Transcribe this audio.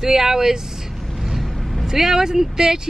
3 hours, 3 hours and 30